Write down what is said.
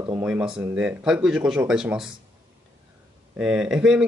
と思いますんで、軽く自己紹介します。FM